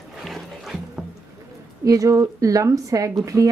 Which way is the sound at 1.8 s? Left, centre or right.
Right.